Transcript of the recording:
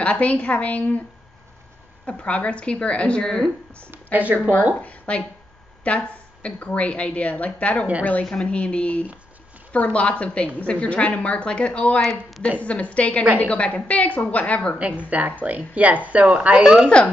I think having a progress keeper as your pull, like that's a great idea. Like that'll really come in handy for lots of things. If you're trying to mark like, oh, this is a mistake I need to go back and fix or whatever. Exactly. Yes. So I